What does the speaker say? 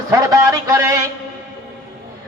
সরদারি করে।